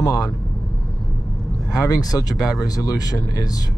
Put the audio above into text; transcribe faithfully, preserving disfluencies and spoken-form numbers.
Come on. Having such a bad resolution is